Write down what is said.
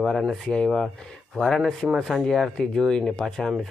વારાણસી આવ્યા. વારાણસીમાં સાંજે આરતી જોઈને પાછા અમે.